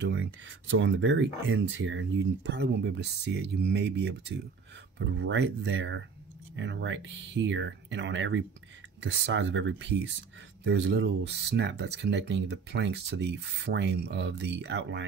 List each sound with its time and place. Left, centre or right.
0.0 s speech: right